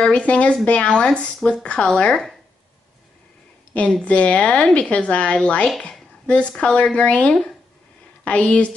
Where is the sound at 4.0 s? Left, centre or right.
Centre.